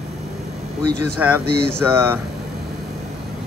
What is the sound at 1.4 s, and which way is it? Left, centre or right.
Speech, right.